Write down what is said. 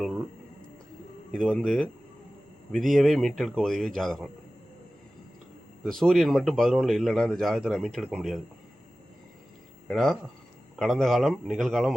இது வந்து விதியவே மீட்டெடுக்க உதவிய ஜாதகம். இந்த சூரியன் மட்டும் 11 இல்லைன்னா இந்த ஜாதகத்தை நான் மீட்டெடுக்க முடியாது. ஏன்னா கடந்த காலம், நிகழ்காலம்,